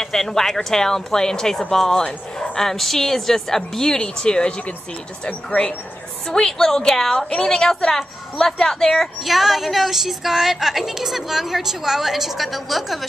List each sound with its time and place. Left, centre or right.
0.0 s a woman's voice: centre
6.2 s a woman's voice: centre
9.2 s a woman's voice: centre